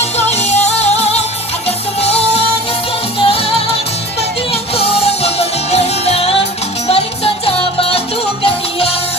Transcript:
Goyang agar semuanya senang. Bagi yang kurang berkenan, baling saja batu ke dia.